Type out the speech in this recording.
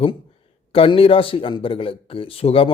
கன்னிராசி அன்பர்களுக்கு சுகமான.